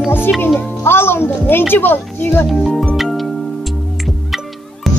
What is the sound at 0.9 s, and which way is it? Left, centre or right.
Speech, left.